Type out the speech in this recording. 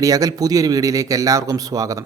മീഡിയകൽ പുതിയൊരു വീഡിയോയിലേക്ക് എല്ലാവർക്കും സ്വാഗതം.